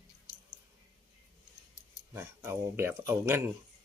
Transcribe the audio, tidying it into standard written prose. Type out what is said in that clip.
นะเอาแบบเอาเงิน